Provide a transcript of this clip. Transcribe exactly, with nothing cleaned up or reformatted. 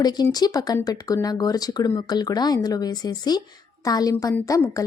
ఉడికించి పక్కన పెట్టుకున్న గోరుచిక్కుడు ముక్కలు కూడా ఇందులో వేసేసి తాలింపంతా ముక్కలు.